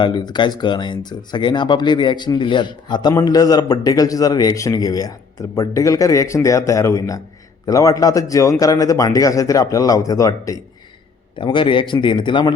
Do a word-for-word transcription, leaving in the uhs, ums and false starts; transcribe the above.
आली होती, काहीच कळना यांचं. सगळ्यांनी आपापली रिॲक्शन दिल्यात. आता म्हणलं जरा बड्डे गर्लची जरा रिॲक्शन घेऊया, तर बड्डे गर्ल काय रिॲक्शन द्यायला तयार होईना. त्याला वाटलं आता जेवण करायला नाही तर भांडी घासायला तरी आपल्याला लावत्यात वाटतंय, त्यामुळे काय रिॲक्शन देईना. तिला म्हटलं.